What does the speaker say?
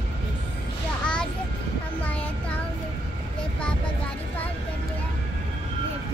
तो आज हम आया टाउन, मेरे पापा गाड़ी पार कर लिया।